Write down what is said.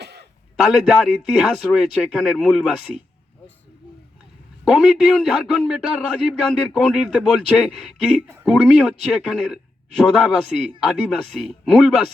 তাহলে যার ইতিহাস রয়েছে এখানের মূলবাসী। Committee on Jharkhand matter Rajib গান্ধীর কমিটিতে বলছে কি কুর্মী হচ্ছে এখানের সদাবাসী, আদিবাসী, মূলবাসী।